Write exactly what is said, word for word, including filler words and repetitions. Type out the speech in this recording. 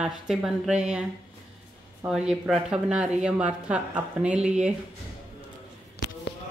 नाश्ते बन रहे हैं और ये पराठा बना रही है मार्था अपने लिए।